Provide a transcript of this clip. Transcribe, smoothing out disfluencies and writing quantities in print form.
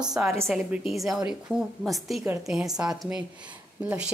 सारे सेलिब्रिटीज़ हैं और ये खूब मस्ती करते हैं साथ में, मतलब।